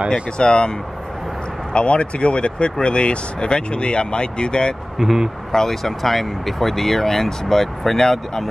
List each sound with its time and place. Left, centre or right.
0.1 s speech: left
4.9 s speech: centre
5.5 s speech: centre